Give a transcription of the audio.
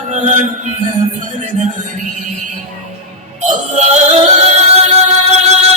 കാണുന്ന ഫർദാനേ. അല്ലാഹ്.